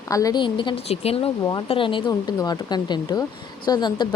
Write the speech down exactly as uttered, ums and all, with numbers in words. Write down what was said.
Already, ఎందుకంటే చికెన్లో water అనేది ఉంటుంది, water content. So అదంతా.